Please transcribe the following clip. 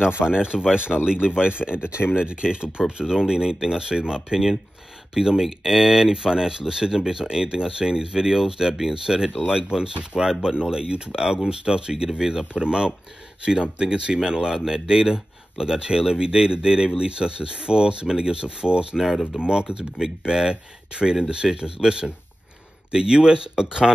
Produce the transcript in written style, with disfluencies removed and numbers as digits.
Now, financial advice, not legal advice, for entertainment, educational purposes only, and anything I say is my opinion. Please don't make any financial decision based on anything I say in these videos. That being said, hit the like button, subscribe button, all that YouTube algorithm stuff so you get the videos I put them out. See what I'm thinking, see I'm analyzing that data. Like I tell you every day, the data they release us is false. It's going to give us a false narrative of the markets to make bad trading decisions. Listen, the U.S. economy.